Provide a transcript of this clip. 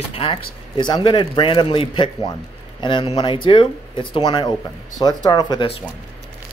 Packs is I'm going to randomly pick one. And then when I do, it's the one I open. So let's start off with this one.